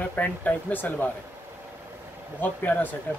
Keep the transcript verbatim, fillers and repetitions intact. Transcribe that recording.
Pant type में सलवार है, बहुत प्यारा सेट है।